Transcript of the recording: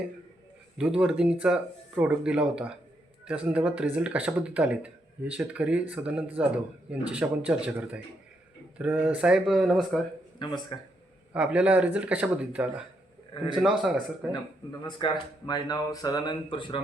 दूधवर्धिनीचा product दिला होता, त्या संदर्भात रिझल्ट कशा पद्धतीत आलेत हे शेतकरी सदानंद जाधव यांच्याशी आपण चर्चा करत आहे. तर साहेब, नमस्कार. नमस्कार. आपल्याला रिझल्ट कशा पद्धतीत आला? तुमचं नाव सांगा सर काय. नमस्कार, माझे नाव सदानंद परशुराम.